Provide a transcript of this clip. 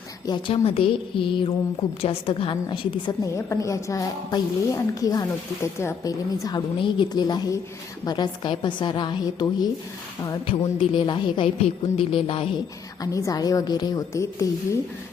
याच्यामध्ये ही रूम खूप जास्त घाण अशी दिसत नाही आहे, पण याच्या पहिले आणखी घाण होती. त्याच्या पहिले मी झाडूनही घेतलेला आहे. बराच काय पसारा आहे तोही ठेवून दिलेला आहे, काही फेकून दिलेला आहे आणि जाळे वगैरे होते तेही.